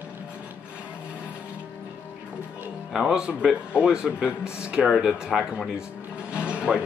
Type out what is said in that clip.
I was always a bit scared to attack him when he's like